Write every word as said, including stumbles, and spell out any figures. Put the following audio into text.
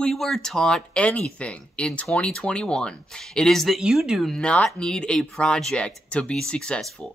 We were taught anything in twenty twenty-one, it is that you do not need a project to be successful.